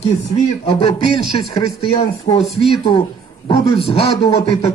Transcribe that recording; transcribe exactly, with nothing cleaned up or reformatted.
Світ або більшість християнського світу будуть згадувати.